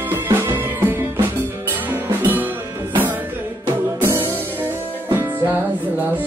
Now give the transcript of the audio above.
Djaz la.